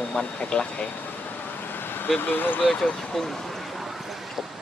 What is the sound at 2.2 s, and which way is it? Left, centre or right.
Speech, left.